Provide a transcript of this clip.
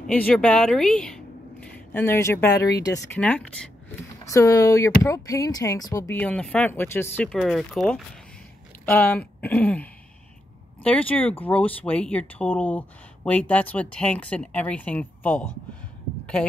Is your battery, and there's your battery disconnect. So your propane tanks will be on the front, which is super cool. There's your gross weight, your total weight. That's what tanks and everything full. Okay.